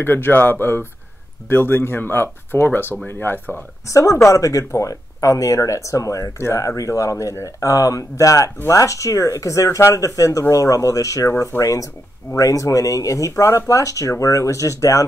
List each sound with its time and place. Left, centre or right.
0.0 s speech: left
3.8 s speech: left
13.3 s speech: left